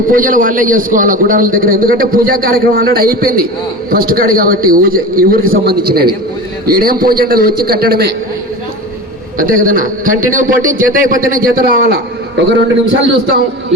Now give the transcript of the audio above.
పూజలు వాళ్ళే చేసుకోవాలా గుడారాల దగ్గర, ఎందుకంటే పూజా కార్యక్రమం ఆల్రెడీ అయిపోయింది ఫస్ట్ కాడి కాబట్టి ఈ ఊరికి సంబంధించినవి. ఈడేం పూజ అంటే వచ్చి కట్టడమే అంతే కదన్నా. కంటిన్యూ పోటీ జత అయిపోతేనే జత రావాలా. ఒక 2 నిమిషాలు చూస్తాం.